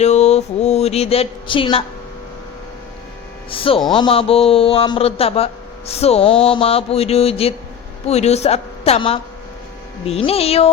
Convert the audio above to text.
ഭൂരിദക്ഷിണ സോമഭോ അമൃതപ സോമപുരുജിത് പുരുസത്തമ വിനയോ.